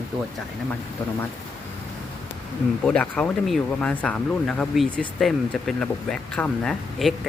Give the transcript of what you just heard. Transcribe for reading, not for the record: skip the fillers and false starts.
ตัวจ่ายน้ำมันอัตโนมัติ Product เขาจะมีอยู่ประมาณ 3 รุ่นนะครับ V System จะเป็นระบบ vacuum นะ X